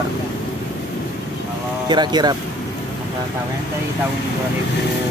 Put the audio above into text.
Kalau Kira-kira Masalah tahun dari tahun 2000.